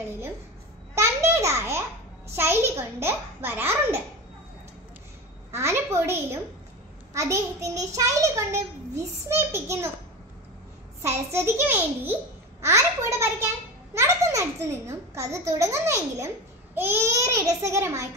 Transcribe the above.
തന്റേതായ ശൈലി കൊണ്ട് വരാറുണ്ട്. ആനപ്പൂടയിലും അദ്ദേഹത്തിന്റെ ശൈലി കൊണ്ട് വിസ്മയിപ്പിക്കുന്നു. സരസ്വതിക്ക് വേണ്ടി ആനപ്പൂട പറിക്കാൻ നടക്കുന്നിടത്തു നിന്നും കഥ തുടങ്ങുന്നുവെങ്കിലും ഏറെ രസകരമായ.